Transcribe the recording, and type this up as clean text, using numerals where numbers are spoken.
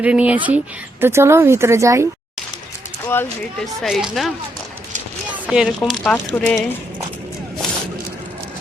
নিয়েছি। তো চলো ভিতরে যাই। World heritage site না, এরকম পাথুরে।